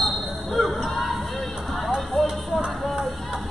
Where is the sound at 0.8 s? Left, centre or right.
Centre.